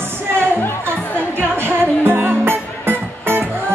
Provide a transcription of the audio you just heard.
Said, I think I've had enough.